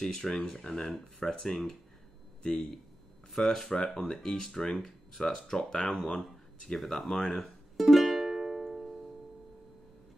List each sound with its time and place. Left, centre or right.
0.0 s speech: centre
3.3 s speech: centre
6.8 s music: centre